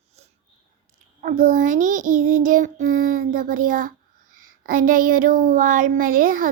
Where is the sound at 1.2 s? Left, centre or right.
Right.